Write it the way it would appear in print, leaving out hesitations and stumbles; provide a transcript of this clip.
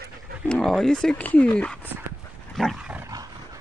Oh, you're so cute.